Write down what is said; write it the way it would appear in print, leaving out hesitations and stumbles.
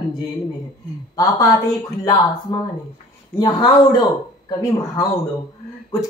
Jail में है। पापा आते ही खुला आसमान है, यहाँ उड़ो कभी वहां उड़ो, कुछ।